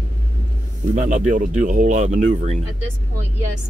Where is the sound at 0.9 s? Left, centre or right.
Right.